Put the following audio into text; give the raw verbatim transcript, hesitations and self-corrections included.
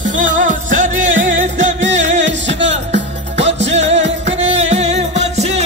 Seni demişine.